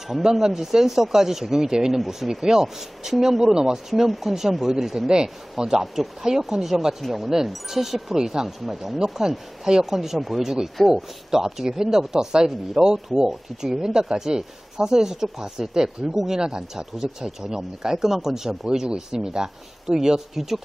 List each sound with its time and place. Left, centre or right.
0.1 s speech: centre